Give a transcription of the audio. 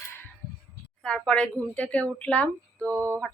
তারপরে ঘুম থেকে উঠলাম, তো।